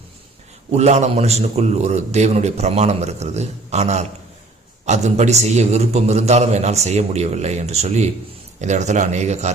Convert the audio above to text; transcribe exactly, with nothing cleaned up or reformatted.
உள்ளான மனுஷனுக்குள் ஒரு தேவனுடைய பிரமாணம் இருக்கிறது, ஆனால் அதன்படி செய்ய விருப்பம் இருந்தாலும் என்னால் செய்ய முடியவில்லை என்று சொல்லி இந்த இடத்துல அநேக காரியம்.